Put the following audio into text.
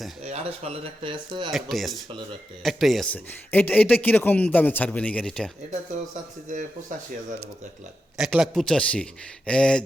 এই 28 পালের একটাই আছে আর একটাই আছে। 32 পালের একটাই আছে। একটাই আছে। এটা কীরকম দামে ছাড়বেন এই গাড়িটা? এটা তো চাচ্ছি যে 85,000-এর মতো, 1 লাখ। 1,85,000।